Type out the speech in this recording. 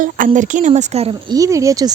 అందరికీ నమస్కారం. ఈ వీడియో చూసి.